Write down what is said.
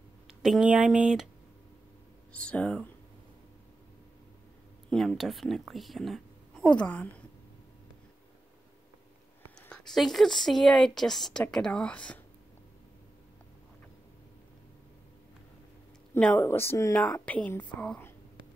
thingy I made. So, yeah, I'm definitely gonna, hold on. So you can see I just stuck it off. No, it was not painful.